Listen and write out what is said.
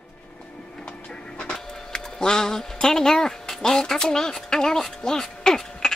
Yeah, Terminal, very awesome map. I love it. Yeah.